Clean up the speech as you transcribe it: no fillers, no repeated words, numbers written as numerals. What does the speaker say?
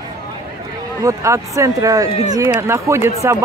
Вот от центра, где находится